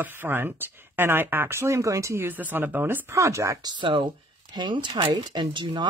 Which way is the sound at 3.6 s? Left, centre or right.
Right.